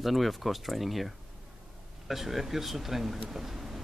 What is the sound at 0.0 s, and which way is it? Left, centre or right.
Speech, centre.